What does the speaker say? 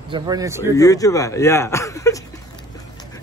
Japanese YouTuber, yeah.